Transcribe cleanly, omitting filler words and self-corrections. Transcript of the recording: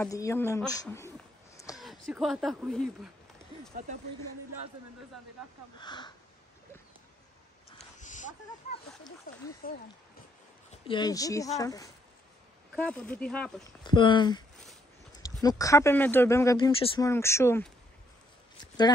Jo me më shumë. Shiko ata ku hipën. Ata po ikën në lart, mendoj se andej lart ka më shumë. Ja i gjitha. Ka, po do t'i hapësh. Po. Nuk hape me dorë, bëjmë gabim që s'morëm kështu.